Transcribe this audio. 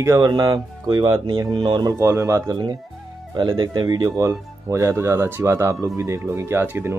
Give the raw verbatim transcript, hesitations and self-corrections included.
ठीक है, वरना कोई बात नहीं है, हम नॉर्मल कॉल में बात कर लेंगे। पहले देखते हैं वीडियो कॉल हो जाए तो ज़्यादा अच्छी बात है, आप लोग भी देख लोगे कि आज के दिन।